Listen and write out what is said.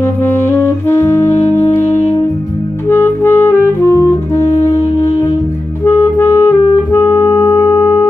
(no speech)